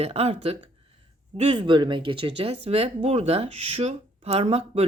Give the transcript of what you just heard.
Artık düz bölüme geçeceğiz ve burada şu parmak bölümü.